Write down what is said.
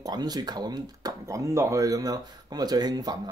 滾雪球咁滾落去咁樣，咁啊最興奮啊！